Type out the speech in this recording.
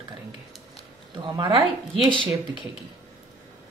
करेंगे तो हमारा ये शेप दिखेगी।